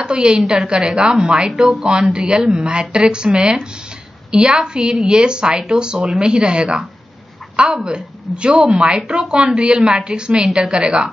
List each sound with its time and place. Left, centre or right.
0.0 s a woman's voice: right
2.0 s a woman's voice: right